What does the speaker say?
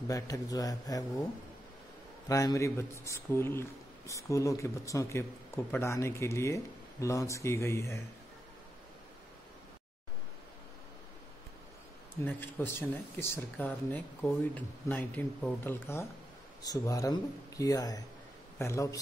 बैठक जो ऐप है वो प्राइमरी स्कूलों के बच्चों को पढ़ाने के लिए लॉन्च की गई है। नेक्स्ट क्वेश्चन है कि सरकार ने कोविड-19 पोर्टल का शुभारंभ किया है। पहला ऑप्शन।